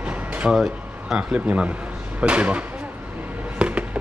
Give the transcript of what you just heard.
Хлеб не надо. Спасибо.